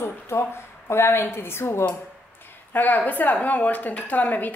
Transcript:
Sotto, ovviamente di sugo. Raga, questa è la prima volta in tutta la mia vita.